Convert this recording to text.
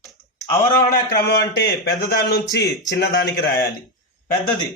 అవరోహణ క్రమం అంటే పెద్దదాని నుంచి చిన్నదానికి రాయాలి. పెద్దది.